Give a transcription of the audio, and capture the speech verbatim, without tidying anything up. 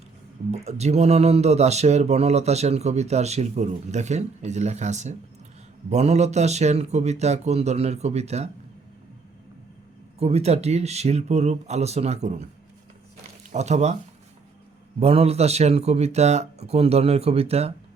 জীবনানন্দ দাশের বনলতা সেন কবিতার শিল্পরূপ। দেখেন, এই যে লেখা আছে, বনলতা সেন কবিতা কোন ধরনের কবিতা? কবিতাটির শিল্পরূপ আলোচনা করুন। অথবা বনলতা সেন কবিতা কোন ধরনের কবিতা?